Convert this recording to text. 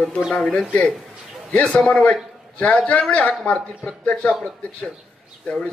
बंधूंना विनंती आहे, हे समन्वयक ज्या ज्यावेळी हाक मारतील प्रत्यक्ष अप्रत्यक्ष त्यावेळी.